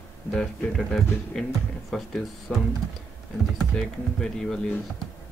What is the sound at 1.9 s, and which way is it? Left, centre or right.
Music, centre.